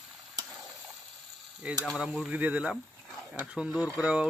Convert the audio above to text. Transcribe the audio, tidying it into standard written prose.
এই যে আমরা মুরগি দিয়ে দিলাম, এখন সুন্দর করে।